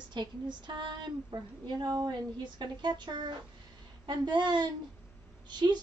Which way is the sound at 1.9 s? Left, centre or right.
Right.